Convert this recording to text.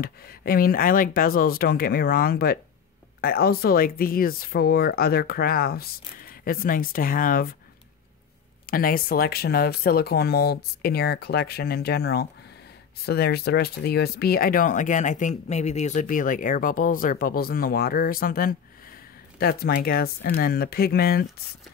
I mean, I like bezels, don't get me wrong, but I also like these for other crafts. It's nice to have a nice selection of silicone molds in your collection in general. So there's the rest of the USB. I don't, again, I think maybe these would be like air bubbles or bubbles in the water or something. That's my guess. And then the pigments.